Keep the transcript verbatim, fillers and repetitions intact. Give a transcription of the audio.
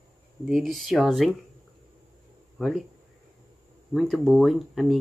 Deliciosa, hein? Olha. Muito boa, hein, amiga?